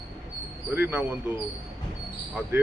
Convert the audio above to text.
ಬರೀ ನಾವೊಂದು ಆ.